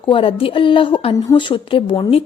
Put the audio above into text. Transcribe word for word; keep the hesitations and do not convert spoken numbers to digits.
রাদিয়াল্লাহু আনহু সূত্রে বর্ণিত।